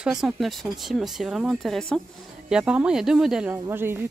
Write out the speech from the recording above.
69 centimes, c'est vraiment intéressant. Et apparemment, il y a deux modèles. Alors, moi, j'avais vu